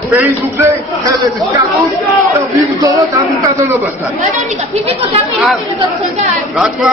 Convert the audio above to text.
Facebook-ზე ხელების კაკუნს და ვიბრძოლოთ ამ უკანონობასთან. ბატონო ნიკა, ფიზიკურ დაპირისპირებას ჰქონდა? რა თქმა.